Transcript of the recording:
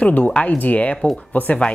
Do ID Apple, você vai